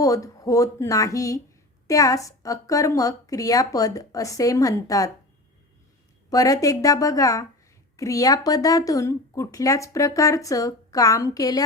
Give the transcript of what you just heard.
बोध होत नाही त्यास अकर्मक क्रियापद असे म्हणतात. परत एकदा बघा, क्रियापदातून कुठल्याच प्रकारचं काम केल्या.